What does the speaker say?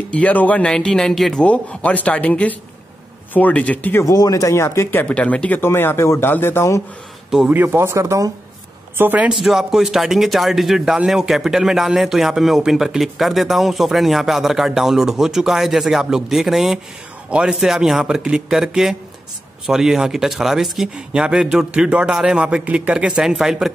Year होगा 1998 वो, और स्टार्टिंग के 4 डिजिट, ठीक है, वो होने चाहिए आपके कैपिटल में, ठीक है। तो मैं यहाँ पे वो डाल देता हूँ। तो वीडियो पॉज करता हूँ। सो फ्रेंड्स, जो आपको स्टार्टिंग के 4 डिजिट डालने हैं वो कैपिटल में डालने हैं। तो यहाँ पे मैं ओपन पर क्लिक कर देता हूँ। सो फ्रेंड्स, यहाँ पे आधार कार्ड डाउनलोड हो चुका है जैसे कि आप लोग देख रहे हैं। और इससे आप यहाँ पर क्लिक करके, सॉरी यहाँ की टच खराब है इसकी, यहाँ पे जो 3 डॉट आ रहे हैं वहां पे क्लिक करके सेंड फाइल पर।